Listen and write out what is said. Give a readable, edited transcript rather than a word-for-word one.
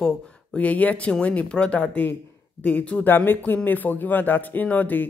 For yeye thing when the brother dey do that make Queen May forgive am that e no dey.